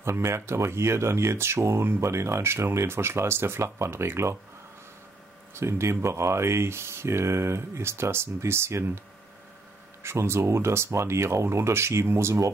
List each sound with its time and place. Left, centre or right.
0.0 s speech: right
5.5 s speech: right
10.0 s speech: right